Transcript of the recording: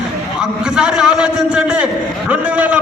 ఒక్కసారి ఆలోచించండి. 2000.